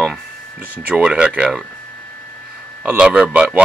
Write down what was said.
Just enjoy the heck out of it. I love everybody.